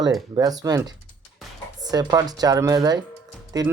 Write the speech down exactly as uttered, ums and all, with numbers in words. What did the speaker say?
বলে batsman shepherd চার মেরে দেয়। তিন।